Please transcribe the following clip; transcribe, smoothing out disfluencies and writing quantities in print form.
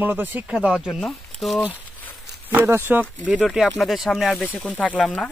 মূলত শিক্ষা দেওয়ার জন্য। তো প্রিয় দর্শক, ভিডিওটি আপনাদের সামনে আর বেশিক্ষণ থাকলাম না।